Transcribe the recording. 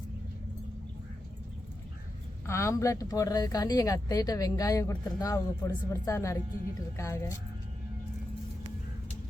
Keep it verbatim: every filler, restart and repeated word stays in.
Omelette போடுறதுக்காண்டி எங்கள் அத்தைகிட்ட வெங்காயம் கொடுத்துருந்தா அவங்க பொடுசு பொடுசாக நறுக்கிக்கிட்டு இருக்காங்க.